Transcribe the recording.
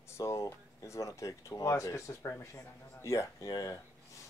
So it's gonna take 2 more days. Well, it's just a spray machine, I know that. Yeah.